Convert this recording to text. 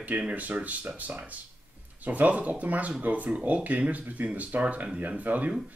K-mer search step size. So Velvet Optimizer will go through all k-mers between the start and the end value.